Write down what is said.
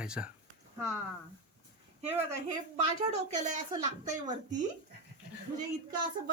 हा, हे बघा, हे माझ्या डोक्याला असं लागतंय वरती, म्हणजे इतकं असं.